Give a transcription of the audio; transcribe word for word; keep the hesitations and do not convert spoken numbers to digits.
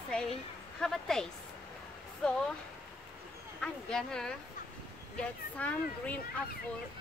Say, have a taste. So I'm gonna get some green apple.